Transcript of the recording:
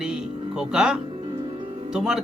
খোকা, তোমার।